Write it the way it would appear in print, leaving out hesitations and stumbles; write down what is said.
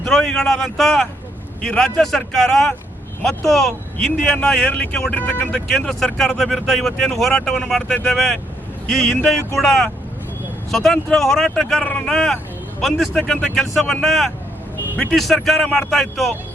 ದ್ರೋಹಿಗಳಾದಂಥ ಈ ರಾಜ್ಯ ಸರ್ಕಾರ ಮತ್ತು ಹಿಂದಿಯನ್ನ ಹೇರಲಿಕ್ಕೆ ಹೊರಟಿರ್ತಕ್ಕಂಥ ಕೇಂದ್ರ ಸರ್ಕಾರದ ವಿರುದ್ಧ ಇವತ್ತೇನು ಹೋರಾಟವನ್ನು ಮಾಡ್ತಾ ಇದ್ದೇವೆ. ಈ ಹಿಂದೆಯೂ ಕೂಡ ಸ್ವತಂತ್ರ ಹೋರಾಟಗಾರರನ್ನ ಬಂಧಿಸ್ತಕ್ಕಂಥ ಕೆಲಸವನ್ನ ಬ್ರಿಟಿಷ್ ಸರ್ಕಾರ ಮಾಡ್ತಾ ಇತ್ತು.